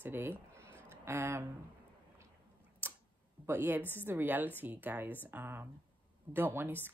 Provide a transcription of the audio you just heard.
Today. But yeah, this is the reality, guys. Don't want to.